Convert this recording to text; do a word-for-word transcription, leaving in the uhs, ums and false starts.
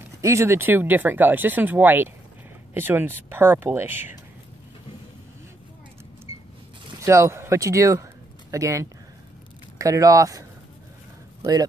These are the two different colors. This one's white. This one's purplish. So, what you do, again, cut it off, lay it up.